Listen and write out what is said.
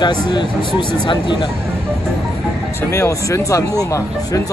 该是素食餐厅了。前面有旋转木马，旋转。